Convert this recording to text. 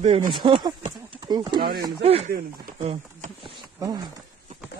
हुनुहुन्छ।